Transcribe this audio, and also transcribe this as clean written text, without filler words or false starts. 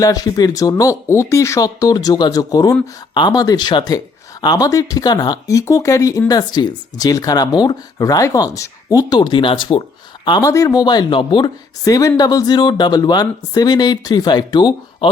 ডিলারশিপের জন্য অতি সত্বর যোগাযোগ করুন আমাদের সাথে। আমাদের ঠিকানা eco carry industries, জেলখানা মোড়, রায়গঞ্জ, উত্তর দিনাজপুর। আমাদের মোবাইল নম্বর 7001178352।